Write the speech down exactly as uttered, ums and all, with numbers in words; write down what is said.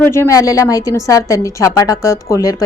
रोजी मिळालेल्या माहितीनुसार त्यांनी छापा टाकत कोल्हेर.